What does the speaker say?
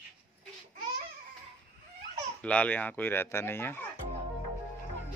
फिलहाल यहाँ कोई रहता नहीं है।